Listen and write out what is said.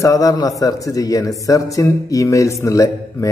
സാധാരണ സെർച്ച് ചെയ്യാൻ search in emails എന്നുള്ള.